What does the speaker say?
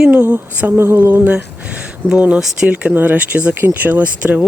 Саме головне, бо у нас тільки нарешті закінчилась тривога.